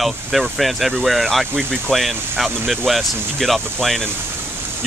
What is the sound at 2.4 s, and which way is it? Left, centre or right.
Speech, centre.